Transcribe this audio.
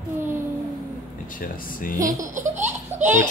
A gente é assim.